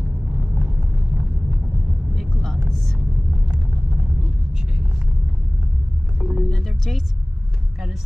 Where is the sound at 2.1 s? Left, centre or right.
Centre.